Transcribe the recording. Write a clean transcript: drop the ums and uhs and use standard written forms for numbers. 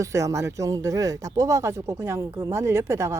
줬어요. 마늘종들을 다 뽑아가지고 그냥 그 마늘 옆에다가.